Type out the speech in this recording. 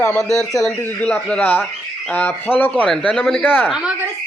আমাদের চ্যানেলটি যদি আপনারা ফলো করেন, তাই না মনিকা? আমার।